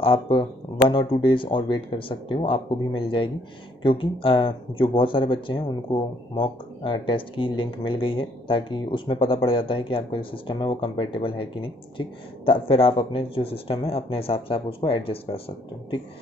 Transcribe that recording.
आप 1 और 2 डेज़ और वेट कर सकते हो, आपको भी मिल जाएगी, क्योंकि जो बहुत सारे बच्चे हैं उनको मॉक टेस्ट की लिंक मिल गई है, ताकि उसमें पता पड़ जाता है कि आपका जो सिस्टम है वो कंपेटेबल है कि नहीं, ठीक। फिर आप अपने जो सिस्टम है अपने हिसाब से आप उसको एडजस्ट कर सकते हो, ठीक।